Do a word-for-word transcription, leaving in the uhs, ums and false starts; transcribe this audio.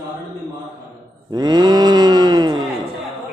में मार खा जाता है। हम्म।